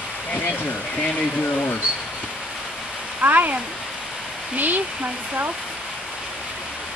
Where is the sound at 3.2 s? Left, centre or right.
Right.